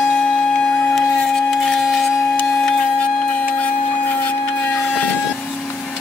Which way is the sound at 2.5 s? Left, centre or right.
Centre.